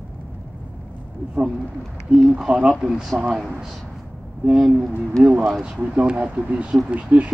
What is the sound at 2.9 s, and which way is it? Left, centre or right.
Speech, centre.